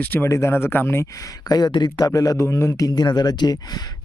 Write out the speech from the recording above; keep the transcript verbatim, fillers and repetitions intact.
Systematic जाण्याचं काम नाही. काही अतिरिक्त आपल्याला दोन दोन तीन तीन हजाराचे.